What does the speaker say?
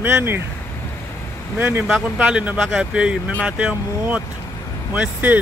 Meni, meni, m pa konn pale nan bagay peyi, men maten an m wont, mwen sezi.